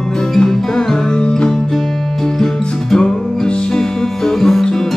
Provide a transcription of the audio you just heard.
ネクタイ、少し太っちょ。